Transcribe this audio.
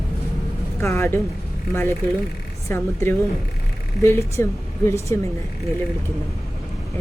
കാടും മലകളും സമുദ്രവും വെളിച്ചം വെളിച്ചമെന്ന് നിലവിളിക്കുന്നു.